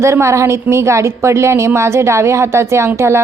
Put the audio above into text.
सदर मारहाणीत मी गाडीत पडल्याने माझे डावे हाताचे अंगठ्याला.